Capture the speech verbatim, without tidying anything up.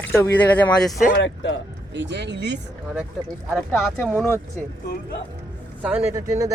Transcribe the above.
তো অভিজিতের কাছে মাছ এসছে। একটা এই যে ইলিশ। আর একটা আর একটা আছে মনে হচ্ছে। সায়ন, এটা টেনে।